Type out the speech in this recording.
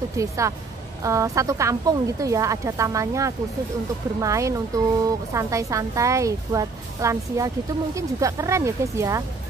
Desa, satu kampung gitu ya, ada tamannya khusus untuk bermain, untuk santai-santai buat lansia gitu, mungkin juga keren ya guys ya.